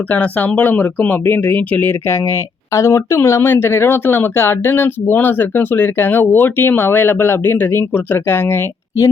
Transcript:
உங்களுக்கான சம்பளம் இருக்கும் அப்படின்றதையும் சொல்லியிருக்காங்க. அது மட்டும் இல்லாமல் இந்த நிறுவனத்தில் நமக்கு அட்டண்டன்ஸ் போனஸ் இருக்குன்னு சொல்லியிருக்காங்க. ஓடிஎம் அவைலபிள் அப்படின்றதையும் கொடுத்துருக்காங்க.